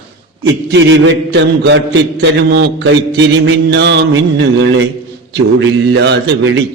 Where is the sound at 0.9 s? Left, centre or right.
Right.